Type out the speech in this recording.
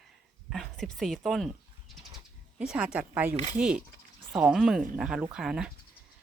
อ่ะ14ต้น นิชาจัดไปอยู่ที่20,000นะคะ ลูกค้านะ